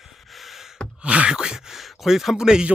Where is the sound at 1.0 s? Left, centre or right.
Right.